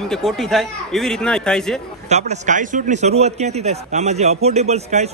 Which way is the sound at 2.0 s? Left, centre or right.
Right.